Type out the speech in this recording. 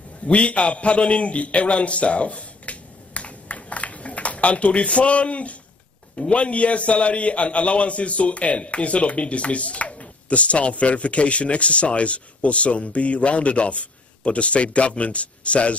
We are pardoning the errant staff and to refund 1 year's salary and allowances so earned instead of being dismissed. The staff verification exercise will soon be rounded off, but the state government says